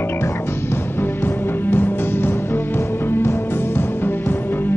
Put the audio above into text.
(no speech)